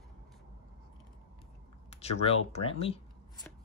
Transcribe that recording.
Jarrell Brantley.